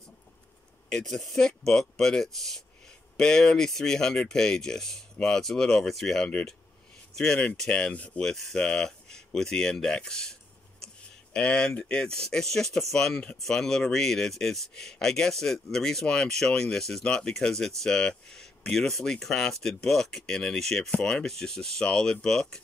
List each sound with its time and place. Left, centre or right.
0.8 s speech: centre
8.2 s speech: centre
11.3 s speech: centre